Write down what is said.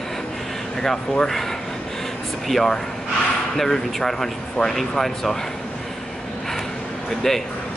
I got 4. It's a PR. Never even tried 100 before on incline, so good day.